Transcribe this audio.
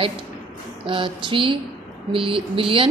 3 million.